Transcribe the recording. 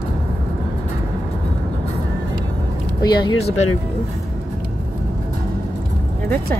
But yeah, here's a better view. And that's a